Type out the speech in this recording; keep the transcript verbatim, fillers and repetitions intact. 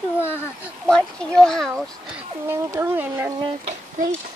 To uh, back to your house and then go in and then place.